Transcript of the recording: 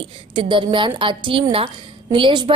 તે દરમિયાન આ ટીમના નિલેશભાઈ